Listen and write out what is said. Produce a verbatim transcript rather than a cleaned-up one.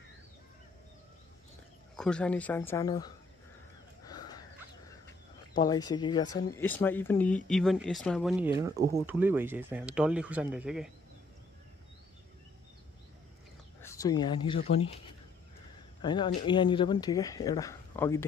खुर्सानी सानो सानो पलाइसकेका छन्। यसमा इभन इभन यसमा पनि हेर्नु, ओहो ठुलै भइसकेको छ, यहाँ डल्ले खुर्सानी रहेछ क्या। सो यहाँनिर पनि होइन, अनि यहाँनिर पनि थियो क्या एउटा अघि।